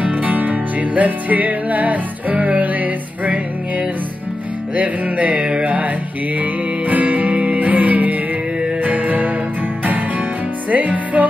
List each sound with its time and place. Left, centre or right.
0.0 s music: right
4.7 s music: right
6.9 s music: right
10.7 s music: right